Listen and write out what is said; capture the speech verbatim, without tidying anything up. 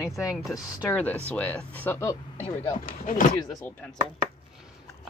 Anything to stir this with. So, oh, here we go. We'll just use this old pencil.